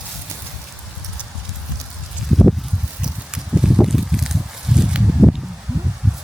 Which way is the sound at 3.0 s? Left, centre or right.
Centre.